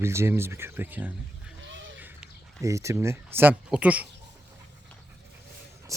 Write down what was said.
Bileceğimiz bir köpek yani. Eğitimli. Sam otur.